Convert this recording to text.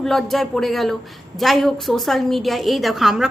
লজ্জায় পড়ে গেল। যাই হোক, সোশ্যাল মিডিয়া, এই দেখো আমরা।